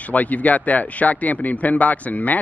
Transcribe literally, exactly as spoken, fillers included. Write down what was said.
Like you've got that shock dampening pin box and match.